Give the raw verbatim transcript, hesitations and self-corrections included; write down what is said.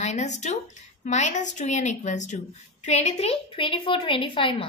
Minus two minus two n equals to twenty three, twenty four, twenty five.